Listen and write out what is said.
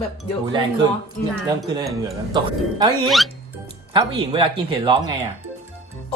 แบบเยอะ หูแรงขึ้น เนาะ เนี่ยเริ่มขึ้นแล้วเหงื่อเริ่มตกแล้วอย่างนี้ ถ้าผู้หญิงเวลากินเผ็ดร้องไงอ่ะ